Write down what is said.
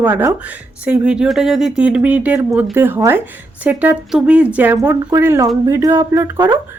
বানাও, সেই ভিডিওটা যদি 3 মিনিটের মধ্যে হয়, সেটা তুমি যেমন করে long video upload করো।